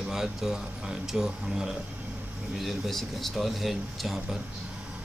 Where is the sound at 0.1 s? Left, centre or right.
Centre.